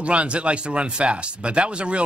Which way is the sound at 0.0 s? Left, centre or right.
Right.